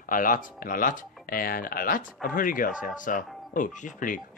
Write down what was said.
A lot and a lot and a lot of pretty girls here. So, oh, she's pretty.